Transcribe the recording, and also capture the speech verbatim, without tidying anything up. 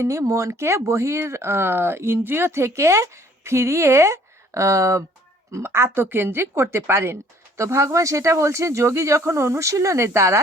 তিনি মনকে বহির ইন্দ্রিয় থেকে ফিরিয়ে আত্মকেন্দ্রিক করতে পারেন। তো ভগবান সেটা বলছেন, যোগী যখন অনুশীলনের দ্বারা।